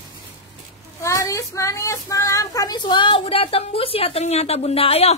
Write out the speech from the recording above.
Laris manis malam Kamis. Wow, udah tembus ya ternyata Bunda. Ayo.